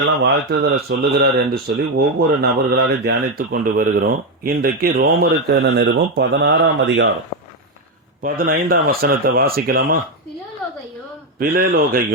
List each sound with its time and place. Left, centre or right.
0.2 s speech: right
8.2 s speech: right
11.3 s speech: right